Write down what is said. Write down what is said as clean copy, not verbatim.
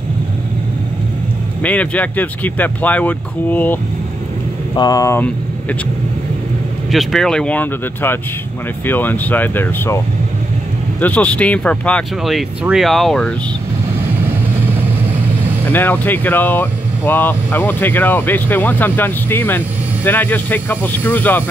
Main objectives, keep that plywood cool. It's just barely warm to the touch when I feel inside there. So this will steam for approximately 3 hours. And then I'll take it out. Well, I won't take it out. Basically, once I'm done steaming, then I just take a couple screws off.